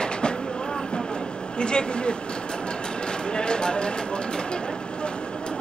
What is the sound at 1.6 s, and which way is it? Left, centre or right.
Vehicle, left.